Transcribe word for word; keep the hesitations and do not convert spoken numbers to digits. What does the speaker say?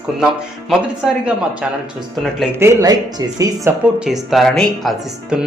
కుందాం. మొదటిసారిగా మా ఛానల్ చూస్తున్నట్లయితే లైక్ చేసి సపోర్ట్ చేస్తారని ఆశిస్తున్నాం.